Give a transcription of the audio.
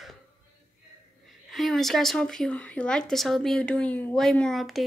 Anyways, guys, hope you like this. I'll be doing way more updates.